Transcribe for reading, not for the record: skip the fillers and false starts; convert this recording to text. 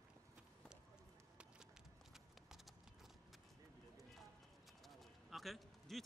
Okay. Do you